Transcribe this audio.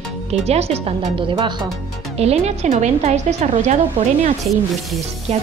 Que ya se están dando de baja. El NH90 es desarrollado por NH Industries, que